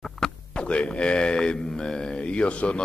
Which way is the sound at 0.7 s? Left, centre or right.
Left.